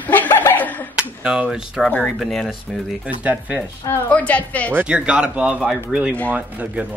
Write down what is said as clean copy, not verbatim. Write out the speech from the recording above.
No, it's strawberry banana smoothie. It was dead fish. Oh. Or dead fish. What? Dear God above, I really want the good one.